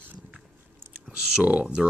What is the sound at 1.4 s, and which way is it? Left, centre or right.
Speech, right.